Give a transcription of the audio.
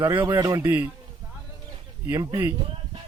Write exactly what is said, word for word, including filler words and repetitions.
జరగబోయేటువంటి ఎంపీ.